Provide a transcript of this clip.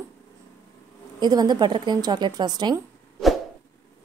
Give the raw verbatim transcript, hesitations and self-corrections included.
இது வந்து butter cream chocolate frosting.